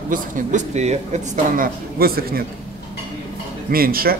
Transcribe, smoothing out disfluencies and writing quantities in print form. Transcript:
Высохнет быстрее, эта сторона высохнет меньше.